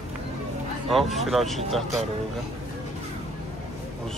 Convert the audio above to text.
Ó, os filhotes de tartaruga. Os